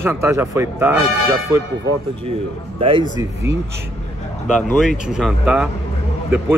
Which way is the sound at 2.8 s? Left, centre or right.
Centre.